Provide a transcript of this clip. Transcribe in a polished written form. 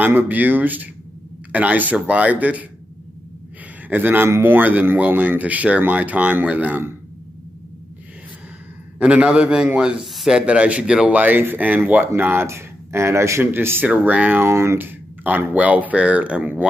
I'm abused and I survived it, and then I'm more than willing to share my time with them. And another thing was said that I should get a life and whatnot, and I shouldn't just sit around on welfare and